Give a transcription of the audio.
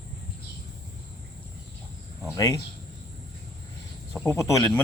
Okay? So puputulin mo.